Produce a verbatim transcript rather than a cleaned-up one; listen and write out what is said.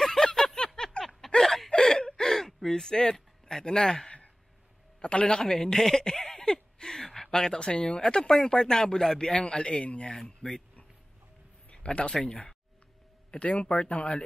Reset. Ito na. Tatalo na kami. Hindi. Pakita ko sa inyo. Ito pa yung part ng Abu Dhabi, ang Al Ain. Yan. Wait. Pakita ko sa inyo. Ito yung part ng Al